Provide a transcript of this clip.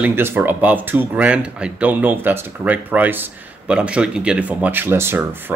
Selling this for above 2 grand. I don't know if that's the correct price, but I'm sure you can get it for much lesser.